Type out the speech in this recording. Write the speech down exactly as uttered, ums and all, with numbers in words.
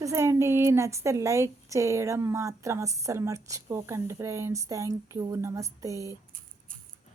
చూసేయండి. నచ్చితే లైక్ చేయడం మాత్రం అస్సలు మర్చిపోకండి friends. Thank you. నమస్తే.